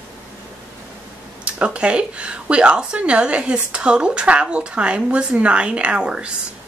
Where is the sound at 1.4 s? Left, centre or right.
Centre.